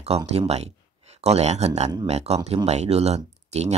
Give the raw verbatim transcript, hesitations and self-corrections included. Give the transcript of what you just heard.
Con thím Bảy. Có lẽ hình ảnh mẹ con thím Bảy đưa lên chỉ nhằm.